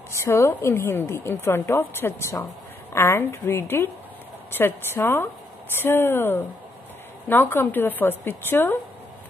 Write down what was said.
Ch in Hindi in front of Chacha and read it Chacha Ch. Now come to the first picture.